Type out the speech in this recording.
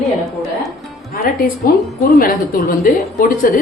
இலை கூட அரை டீஸ்பூன் குறுமிளகுத்தூள் வந்து பொடிச்சது.